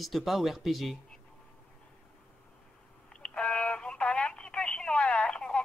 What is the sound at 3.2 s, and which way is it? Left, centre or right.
Telephone, centre.